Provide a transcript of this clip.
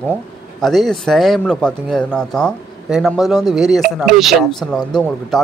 அதே சேமில் பார்த்தீங்க எதுனா தான் நம்ம இதில் வந்து வேரியேஷன் அப்படின்ற ஆப்ஷனில் வந்து உங்களுக்கு.